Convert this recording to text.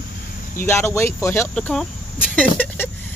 You got to wait for help to come.